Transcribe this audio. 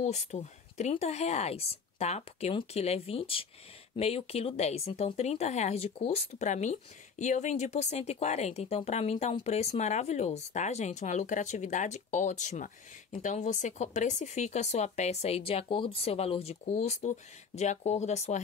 Custo R$ 30, tá? Porque 1 quilo é 20, meio quilo 10. Então, R$ 30 de custo pra mim e eu vendi por 140. Então, pra mim tá um preço maravilhoso, tá, gente? Uma lucratividade ótima. Então, você precifica a sua peça aí de acordo com o seu valor de custo, de acordo com a sua